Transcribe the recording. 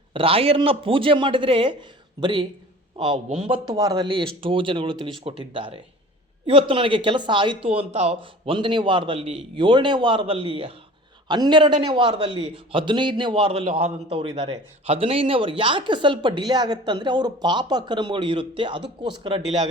ರಾಯರನ್ನ ಪೂಜೆ ಮಾಡಿದರೆ ಬರೀ 9 ವಾರದಲ್ಲಿ ಎಷ್ಟೋ ಜನಗಳು ತಿಳಿಸಿಕೊಟ್ಟಿದ್ದಾರೆ. ಇವತ್ತು ನನಗೆ ಕೆಲಸ ಆಯಿತು ಅಂತ 1ನೇ ವಾರದಲ್ಲಿ, 7ನೇ ವಾರದಲ್ಲಿ, 12ನೇ ವಾರದಲ್ಲಿ, 15ನೇ ವಾರದಲ್ಲಿ ಆದಂಥವ್ರು ಇದ್ದಾರೆ. 15ನೇ ವಾರ ಯಾಕೆ ಸ್ವಲ್ಪ ಡಿಲೇ ಆಗುತ್ತಂದರೆ ಅವರು ಪಾಪ ಕರ್ಮಗಳು ಇರುತ್ತೆ, ಅದಕ್ಕೋಸ್ಕರ ಡಿಲೇ ಆಗುತ್ತೆ.